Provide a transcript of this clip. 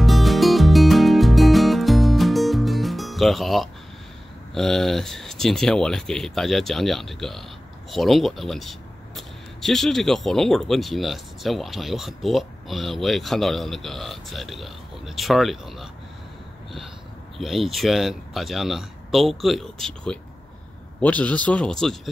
各位好，今天我来给大家讲讲这个火龙果的问题。其实这个火龙果的问题呢，在网上有很多，我也看到了那个在这个我们的圈里头呢，园艺圈大家呢都各有体会。我只是说说我自己的。